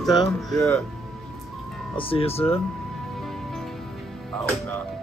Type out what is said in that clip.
Town? Yeah. I'll see you soon. I hope not.